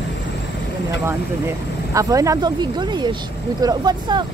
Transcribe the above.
Das ist ja Wahnsinn, ey. Aber vorhin haben sie irgendwie Gülle gesprüht oder irgendwas ist da.